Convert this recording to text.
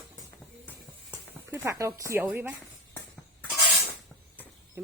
พืชผักเราเขียวดีไหม?